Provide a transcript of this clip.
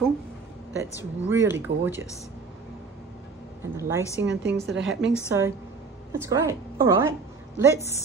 That's really gorgeous. And the lacing and things that are happening, so that's great. All right, let's